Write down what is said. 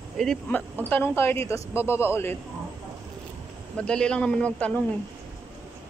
Eh di, magtanong tayo dito, bababa ulit. Madali lang naman magtanong eh.